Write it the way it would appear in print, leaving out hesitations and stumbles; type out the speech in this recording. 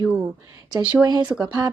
อยู่ จะช่วยให้สุขภาพ